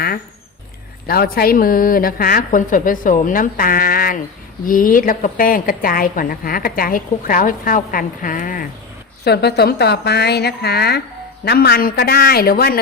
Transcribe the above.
เราใช้มือนะคะ คนส่วนผสมน้ำตาล ยีสต์แล้วก็แป้งกระจายก่อนนะคะ กระจายให้คลุกเคล้าให้เข้ากันค่ะ ส่วนผสมต่อไปนะคะ น้ำมันก็ได้หรือว่า